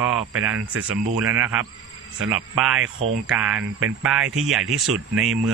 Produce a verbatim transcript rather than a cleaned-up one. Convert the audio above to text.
ก็เป็นอันเสร็จสมบูรณ์แล้วนะครับสำหรับป้ายโครงการเป็นป้ายที่ใหญ่ที่สุดในเมือง